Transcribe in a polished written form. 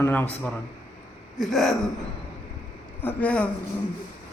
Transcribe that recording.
नामस्मरण. आपल्या.